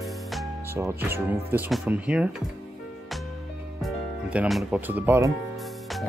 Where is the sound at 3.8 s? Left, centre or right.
Centre.